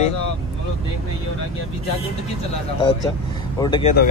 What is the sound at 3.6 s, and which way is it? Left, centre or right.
Speech, left.